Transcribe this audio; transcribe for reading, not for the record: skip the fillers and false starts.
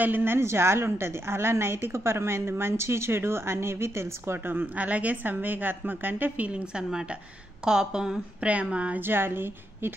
తగిలిందని జాలి ఉంటుంది. అలా నైతికపరమైనది మంచి చెడు అనేవి తెలుసుకోవటం. అలాగే సంవేగాత్మక అంటే ఫీలింగ్స్ అన్నమాట. కోపం, ప్రేమ, జాలి.